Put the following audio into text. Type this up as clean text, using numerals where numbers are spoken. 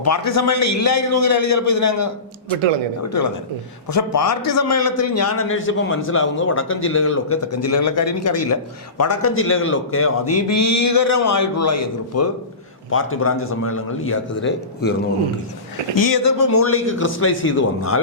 Party സമ്മേളനം ഇല്ലായിരുന്നെങ്കിൽ അയാൾ ചിലപ്പോൾ ഇതിനങ്ങ് വിട്ടുകളഞ്ഞു. പക്ഷെ പാർട്ടി സമ്മേളനത്തിൽ ഞാൻ അന്വേഷിച്ചപ്പോൾ മനസ്സിലാവുന്നത് വടക്കൻ ജില്ലകളിലൊക്കെ, തെക്കൻ ജില്ലകളിലെ കാര്യം എനിക്കറിയില്ല, വടക്കൻ ജില്ലകളിലൊക്കെ അതിഭീകരമായിട്ടുള്ള എതിർപ്പ് പാർട്ടി ബ്രാഞ്ച് സമ്മേളനങ്ങളിൽ ഇയാൾക്കെതിരെ ഉയർന്നു വന്നുകൊണ്ടിരിക്കുന്നത്. ഈ എതിർപ്പ് മുകളിലേക്ക് ക്രിസ്റ്റലൈസ് ചെയ്ത് വന്നാൽ.